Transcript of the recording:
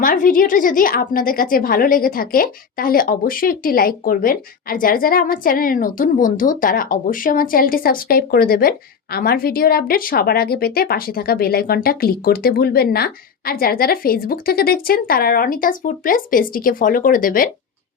আমার ভিডিওটা যদি আপনাদের কাছে ভালো লেগে থাকে তাহলে অবশ্যই একটি লাইক করবেন। আর যারা যারা আমার চ্যানেলে নতুন বন্ধু তারা অবশ্যই আমার চ্যানেলটি সাবস্ক্রাইব করে দেবেন। আমার ভিডিওর আপডেট সবার আগে পেতে পাশে থাকা বেল আইকনটা ক্লিক করতে ভুলবেন না। আর যারা যারা ফেসবুক থেকে দেখছেন তারা রনিতাস ফুড প্লেস পেজটিকে ফলো করে দেবেন।